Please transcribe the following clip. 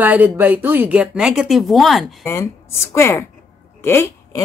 Divided by 2, you get negative 1 and square. Okay?